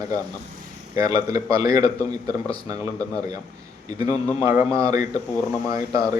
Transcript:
കാരണം കേരളത്തിൽ പലയിടത്തും ഇത്തരം പ്രശ്നങ്ങളുണ്ടെന്നറിയാം. ഇതിനൊന്നും മഴ മാറിയിട്ട് പൂർണ്ണമായി ടാർ.